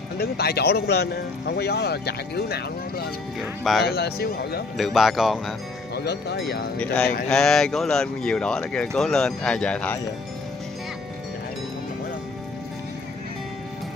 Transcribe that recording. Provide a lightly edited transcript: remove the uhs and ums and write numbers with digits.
Anh đứng tại chỗ nó cũng lên, không có gió là chạy kiểu nào nó cũng lên. Ba lên xíu hội gớt. Được ba con hả? Hội gớt tới giờ. Ê, cố lên con diều đỏ đó kìa, cố lên, ai chạy thả vậy? Chạy không nổi đâu.